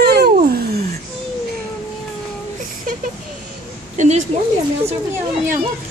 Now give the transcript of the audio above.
And there's more meow meows over there. Meow. Look.